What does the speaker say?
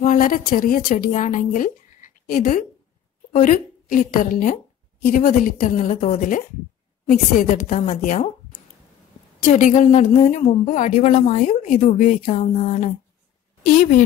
വളരെ ചെറിയ ചെടിയാണെങ്കിൽ ഇത് 1 ലിറ്ററിന് 20 ലിറ്റർ എന്നുള്ള തോതിൽ മിക്സ് ചെയ്തെടുത്താൽ മതിയാവും. ചെടികൾ നടുന്നതിന് മുമ്പ് അടിവളമായും ഇത് ഉപയോഗിക്കാവുന്നതാണ്. ഈ